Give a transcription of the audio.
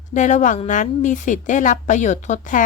ในระหว่างนั้นมีสิทธิ์ได้รับประโยชน์ทดแท